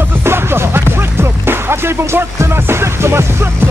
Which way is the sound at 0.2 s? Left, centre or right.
Right.